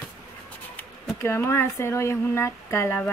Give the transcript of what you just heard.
Lo que vamos a hacer hoy es una calabaza.